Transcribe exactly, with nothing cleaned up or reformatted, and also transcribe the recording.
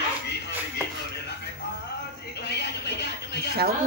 Sáu.